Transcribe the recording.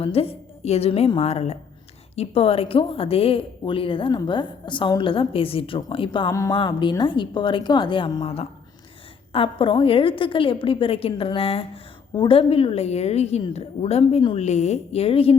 வந்து எதுவுமே மாறலை. இப்போ வரைக்கும் அதே ஒலியில் தான் நம்ம சவுண்டில் தான் பேசிகிட்ருக்கோம். இப்போ அம்மா அப்படின்னா இப்போ வரைக்கும் அதே அம்மா தான். அப்புறம் எழுத்துக்கள் எப்படி பிறக்கின்றன? உடம்பில் உள்ள எழுகின்ற உடம்பினுள்ளே எழுகின்ற.